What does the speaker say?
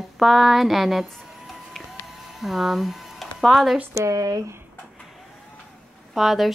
Fun, and it's Father's Day.